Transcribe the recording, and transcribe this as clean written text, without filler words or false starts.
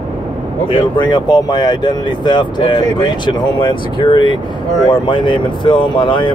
Okay. It'll bring up all my identity theft and breach in Homeland Security, or my name in film on.